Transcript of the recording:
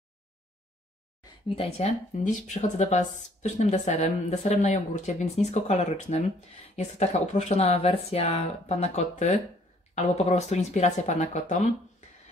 Witajcie. Dziś przychodzę do Was z pysznym deserem, deserem na jogurcie, więc niskokalorycznym. Jest to taka uproszczona wersja panna cotty, albo po prostu inspiracja panna cottą.